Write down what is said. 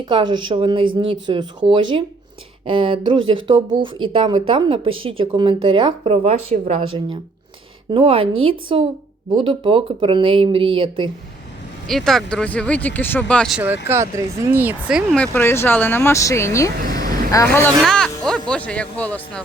Кажуть, що вони з Ніцею схожі. Друзі, хто був і там, і там, напишіть у коментарях про ваші враження. Ну, а Ніцу буду поки про неї мріяти. І так, друзі, ви тільки що бачили кадри з Ніци. Ми проїжджали на машині. Головна. Ой, Боже, як голосно.